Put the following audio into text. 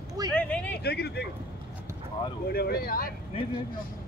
नहीं।